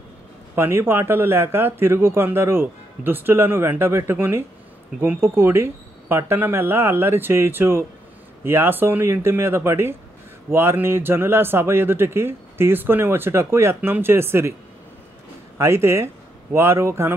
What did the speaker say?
పని పాటలు లేక తిరుగు కొందరు దుష్టులను వెంటబెట్టుకుని గుంపు కూడి పట్టణమెల్లా అల్లరి చేయుచు యాసోను ఇంటి మీద పడి వారిని జనుల సభ ఎదుటికి తీసుకుని వచ్చుటకు యత్నం చేసిరి. అయితే వారు.